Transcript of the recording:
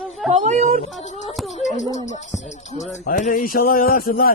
Baba yoğurt. Hayır, inşallah yalarsın lan.